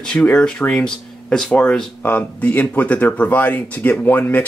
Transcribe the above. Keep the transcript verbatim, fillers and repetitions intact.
Two Airstreams as far as um, the input that they're providing to get one mix.